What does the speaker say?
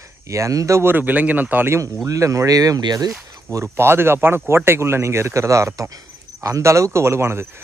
எந்த ஒரு விலங்கினத்தாலையும் உள்ளே நுழையவே முடியாது. ஒரு பாதுகாப்பான கோட்டைக்குள்ளே நீங்கள் இருக்கிறதா அர்த்தம். அந்த அளவுக்கு வலுவானது.